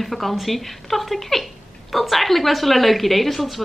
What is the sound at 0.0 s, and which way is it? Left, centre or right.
Speech, centre.